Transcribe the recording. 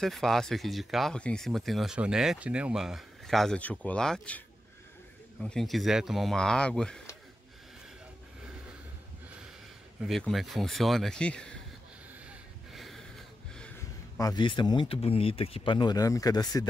É fácil aqui de carro, aqui em cima tem lanchonete, né? Uma casa de chocolate. Então quem quiser tomar uma água, ver como é que funciona aqui. Uma vista muito bonita aqui, panorâmica da cidade.